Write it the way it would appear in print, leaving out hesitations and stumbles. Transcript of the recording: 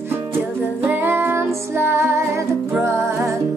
Till the landslide brought.